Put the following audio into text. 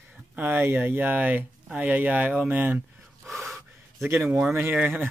Ay, ay, ay. Ay, ay, ay. Oh, man. Is it getting warm in here?